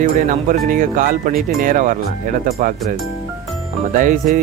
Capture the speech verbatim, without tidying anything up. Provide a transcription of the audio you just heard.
நம்பருக்கு நீங்கள் கால் பண்ணிவிட்டு நேராக வரலாம் இடத்த பார்க்குறது. நம்ம தயவுசெய்து.